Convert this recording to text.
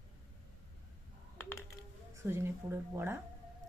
সজনে পুরোর বড়া।